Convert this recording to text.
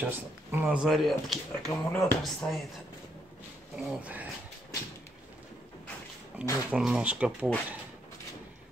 Сейчас на зарядке аккумулятор стоит. Вот. Вот он наш капот.